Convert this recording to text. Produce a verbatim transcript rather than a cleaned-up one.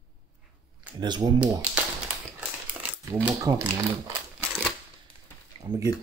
And there's one more. One more company. I'm gonna, I'm gonna get.